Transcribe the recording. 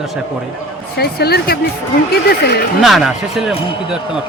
মাদ্রাসায় পড়ে। সেই ছেলের কি আপনি হুমকি দিয়েছেন? না না, সে ছেলের হুমকি দেওয়ার তো আমার।